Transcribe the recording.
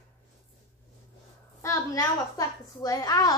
Now my sock is wet.